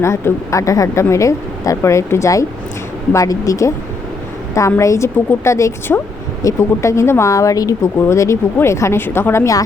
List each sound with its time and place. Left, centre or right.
0.0 s speech: left
7.9 s speech: left